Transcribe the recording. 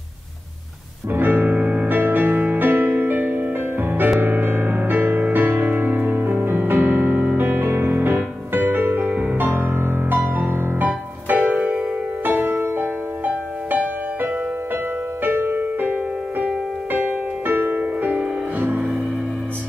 (no speech)